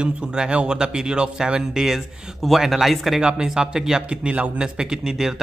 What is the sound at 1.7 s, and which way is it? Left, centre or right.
Speech, centre.